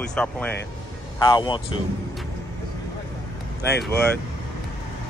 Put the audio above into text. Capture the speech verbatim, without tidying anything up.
Start playing how I want to. Thanks, bud.